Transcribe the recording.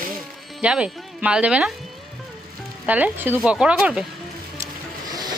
যাবে? মাল দেবে না? তাহলে শুধু পকোড়া করবে?